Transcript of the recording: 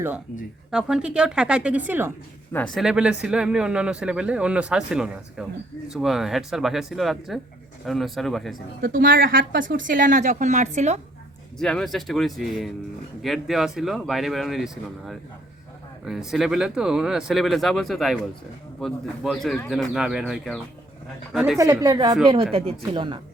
জি। তখন কি কেউ ঠেকাইতে গেছিল? না, ছেলেপেলে ছিল, এমনি অন্যান্য ছেলেপেলে, অন্য স্যার ছিল না আজকেও। হেড স্যার বাসায় ছিল রাত্রে, আর অন্য স্যারও বাসায় ছিল। তো তোমার হাত পা ছুটছিল না যখন মারছিল? জি, আমিও চেষ্টা করেছি, গেট দেওয়া ছিল, বাইরে বেরোনো ছিল না। আর ছেলেপেলে তো ওনারা ছেলেপেলে যা বলছে তাই বলছে, বলছে যেন না বের হয় কেউ। ওরা মানে দেখছিল, ছেলেপেলেরা বের হতে দিচ্ছিল না।